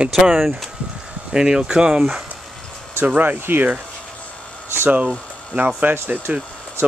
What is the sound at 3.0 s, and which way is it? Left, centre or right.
Speech, right.